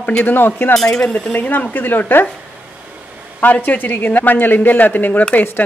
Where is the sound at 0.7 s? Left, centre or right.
Centre.